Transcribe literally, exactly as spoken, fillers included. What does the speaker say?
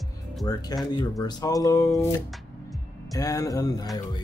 Rare Candy, Reverse Holo, and Annihilape.